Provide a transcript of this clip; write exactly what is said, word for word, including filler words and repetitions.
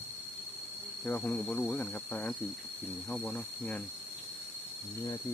แต่ว่าผมก็บ่รู้คือกันครับว่าอันสิกินเฮาบ่เนาะเหยื่อนี่ เหยื่อที่